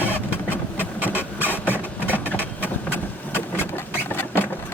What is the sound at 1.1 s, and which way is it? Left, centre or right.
Printer, left.